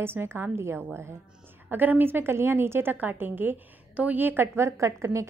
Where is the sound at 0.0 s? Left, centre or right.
Right.